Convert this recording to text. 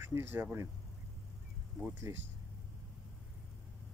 Нельзя, блин. Будет лезть.